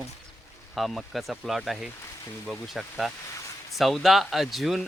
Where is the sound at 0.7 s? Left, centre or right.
Centre.